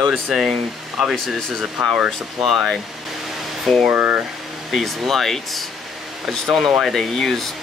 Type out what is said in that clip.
Noticing, obviously this is a power supply for these lights. I just don't know why they use